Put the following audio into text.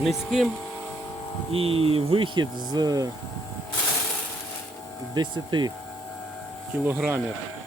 Низьким, і вихід з 10 кілограмів.